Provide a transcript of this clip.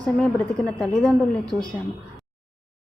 కోసమే బ్రతికిన తల్లిదండ్రుల్ని చూశాము.